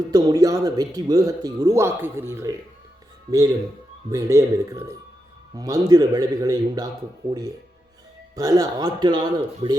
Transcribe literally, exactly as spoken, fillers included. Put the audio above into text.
நிறுத்த முடியாத வெற்றி வேகத்தை உருவாக்குகிறீர்கள். மேலும் விடயம் இருக்கிறது, மந்திர விளைவுகளை உண்டாக்கக்கூடிய பல ஆற்றலான விடய.